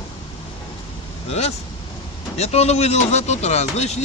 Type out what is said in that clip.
Раз. Это он выдал за тот раз. Значит,